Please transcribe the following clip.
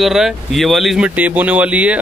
कर रहा है। ये वाली इसमें टेप होने वाली है।